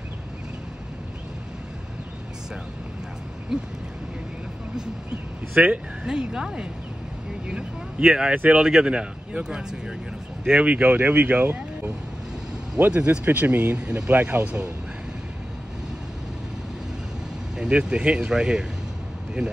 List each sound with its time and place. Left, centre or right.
3.5 s speech: centre
5.5 s speech: right
6.0 s speech: centre
8.4 s speech: right
8.6 s speech: centre; by 11.9 s right
12.9 s speech: centre
13.2 s speech: right
13.7 s speech: right
17.6 s speech: centre